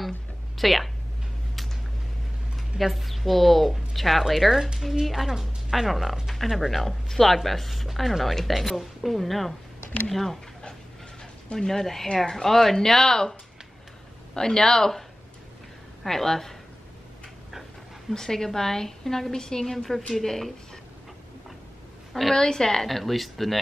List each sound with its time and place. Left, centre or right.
0.6 s a woman's voice: centre
2.8 s a woman's voice: centre
11.5 s a woman's voice: centre
18.1 s a woman's voice: centre
19.6 s a woman's voice: centre
22.3 s speech: left
22.8 s a woman's voice: centre